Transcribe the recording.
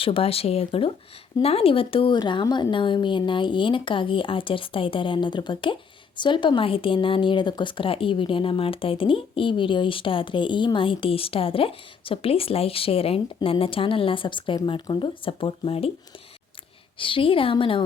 ಶುಭಾಶಯಗಳು. ನಾನಿವತ್ತು ರಾಮನವಮಿಯನ್ನು ಏನಕ್ಕಾಗಿ ಆಚರಿಸ್ತಾ ಇದ್ದಾರೆ ಅನ್ನೋದ್ರ ಬಗ್ಗೆ ಸ್ವಲ್ಪ ಮಾಹಿತಿಯನ್ನು ನೀಡೋದಕ್ಕೋಸ್ಕರ ಈ ವಿಡಿಯೋನ ಮಾಡ್ತಾ ಇದ್ದೀನಿ. ಈ ವಿಡಿಯೋ ಇಷ್ಟ ಆದರೆ, ಈ ಮಾಹಿತಿ ಇಷ್ಟ ಆದರೆ, so please like, share and ನನ್ನ ಚಾನಲ್ನ ಸಬ್ಸ್ಕ್ರೈಬ್ ಮಾಡಿಕೊಂಡು ಸಪೋರ್ಟ್ ಮಾಡಿ. ಶ್ರೀರಾಮನವಮಿ.